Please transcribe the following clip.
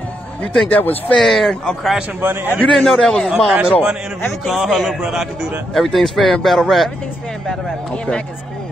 You think that was fair? I'm crashing bunny. You didn't know that was his mom at all. Bunny interview, call her little brother. I can do that. Everything's fair in battle rap. Everything's fair in battle rap. Me and Mac is cool.